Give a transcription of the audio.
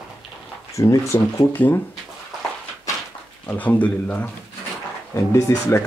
To make some cooking. Alhamdulillah. And this is like